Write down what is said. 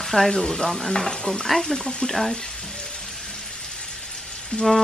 Vrij wilde dan. En dat kwam eigenlijk wel goed uit.